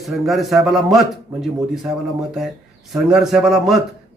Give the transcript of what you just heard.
शृंगारे साहेबाला मत म्हणजे मोदी साहेबाला मत आहे. शृंगारे साहेबाला मत.